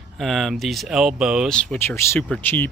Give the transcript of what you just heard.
These elbows, which are super cheap.